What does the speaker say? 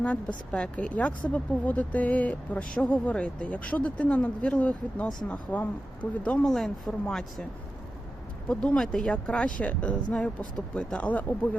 Інтернет-безпеки, як себе поводити, про що говорити. Якщо дитина на довірливих відносинах вам повідомила інформацію, подумайте, як краще з нею поступити, але обов'язково.